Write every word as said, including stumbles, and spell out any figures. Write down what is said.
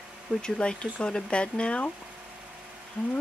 Would you like to go to bed now? Huh?